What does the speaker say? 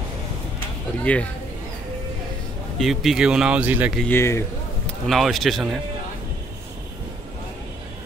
और ये यूपी के उन्नाव ज़िले के ये उन्नाव स्टेशन है।